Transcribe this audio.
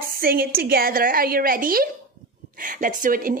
Sing it together. Are you ready? Let's do it in